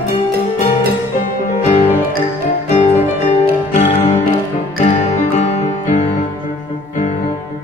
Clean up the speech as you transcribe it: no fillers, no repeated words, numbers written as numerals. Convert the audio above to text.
(no speech)